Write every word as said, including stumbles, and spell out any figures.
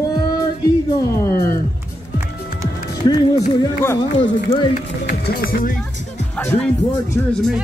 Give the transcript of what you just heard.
Igor. Scream, whistle, yell. That was a great Dreamport Tourism.